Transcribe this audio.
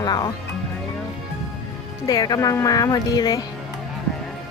เรา แดดกำลังมาพอดีเลย